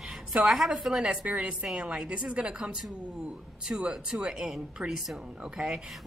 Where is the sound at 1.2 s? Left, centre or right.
Right.